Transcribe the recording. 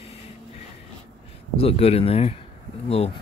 Those look good in there. A little